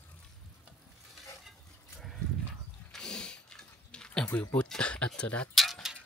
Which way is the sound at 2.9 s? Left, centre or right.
Centre.